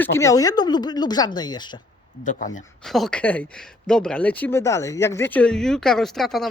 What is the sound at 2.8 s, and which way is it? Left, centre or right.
Speech, centre.